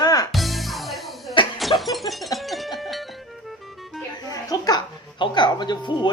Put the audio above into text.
เขากะว่ามันจะฟู